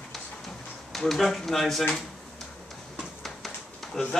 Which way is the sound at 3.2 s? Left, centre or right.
Centre.